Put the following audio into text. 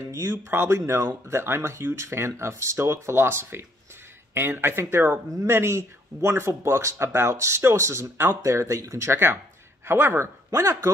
You probably know that I'm a huge fan of Stoic philosophy. And I think there are many wonderful books about Stoicism out there that you can check out. However, why not go